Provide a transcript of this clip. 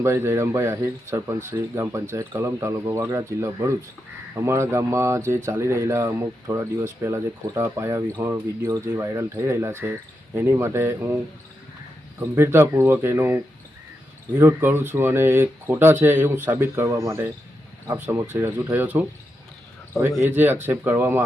ભાઈ જયરામભાઈ આહિર, સરપંચ શ્રી, ગ્રામ પંચાયત કલમ, તાલુકો વાગરા, જિલ્લા ભરૂચ. અમારા ગામમાં જે ચાલી રહેલા અમુક થોડા દિવસ પહેલાં જે ખોટા પાયા વિહોણ વિડીયો જે વાયરલ થઈ રહેલા છે, એની માટે હું ગંભીરતાપૂર્વક એનો વિરોધ કરું છું અને એ ખોટા છે એ હું સાબિત કરવા માટે આપ સમક્ષ રજૂ થયો છું. હવે એ જે આક્ષેપ કરવામાં